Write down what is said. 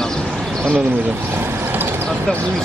Anladım hocam. Hatta bu